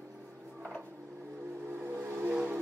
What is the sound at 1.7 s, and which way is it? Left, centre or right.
Vehicle, right.